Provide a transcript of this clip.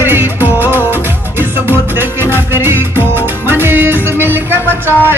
को, इस बुद्ध की नगरी को मनीष मिलके बचाए।